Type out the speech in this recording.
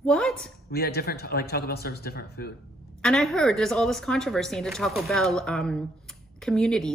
What? We had different, like Taco Bell serves different food. And I heard there's all this controversy in the Taco Bell community.